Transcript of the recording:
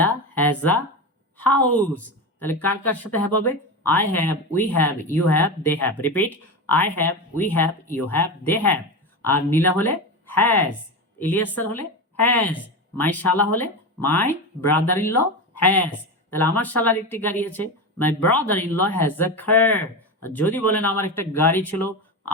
Has a house. তাহলে কার কার সাথে have হবে? I have, we have, you have, they have. Repeat, I have, we have, you have, they have. আর নীলা হলে has, Ilias sir হলে has, মাই শালা হলে my brother in law has. তাহলে আমার শালার একটি গাড়ি আছে, my brother in law has a car. যদি বলেন আমার একটা গাড়ি ছিল।